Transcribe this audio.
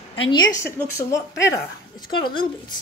And yes, it looks a lot better. It's got a little bit,